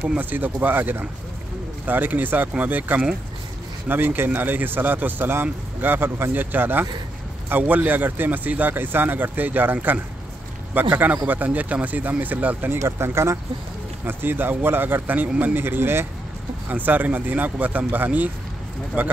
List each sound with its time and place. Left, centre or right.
0.2 s speech: right
12.8 s speech: right
14.0 s speech: right
15.6 s speech: right